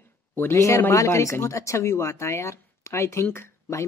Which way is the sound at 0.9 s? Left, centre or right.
Left.